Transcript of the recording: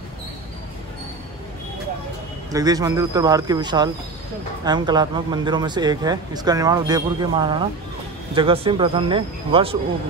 जगदीश मंदिर उत्तर भारत के विशाल एवं कलात्मक मंदिरों में से एक है। इसका निर्माण उदयपुर के महाराणा जगत सिंह प्रथम ने वर्ष